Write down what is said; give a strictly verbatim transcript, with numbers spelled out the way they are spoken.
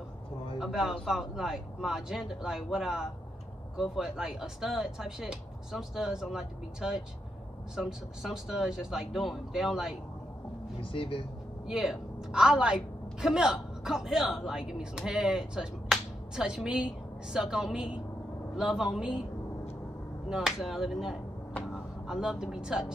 About if I, like my agenda, like what I go for, like a stud type shit. Some studs don't like to be touched. Some some studs just like doing. They don't like receiving. Yeah, I like come here, come here. Like give me some head, touch, touch me, suck on me, love on me. You know what I'm saying? Other than that, uh, I love to be touched.